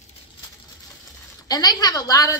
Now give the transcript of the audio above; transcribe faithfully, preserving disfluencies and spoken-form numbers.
And they have a lot of